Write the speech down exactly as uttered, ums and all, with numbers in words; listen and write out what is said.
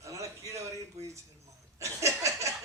அதனால கீழே வரையும் போய் சேருமா.